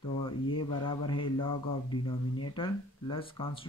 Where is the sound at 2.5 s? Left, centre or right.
Centre.